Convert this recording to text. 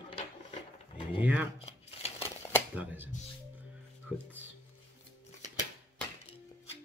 Ja, dat is hem. Goed.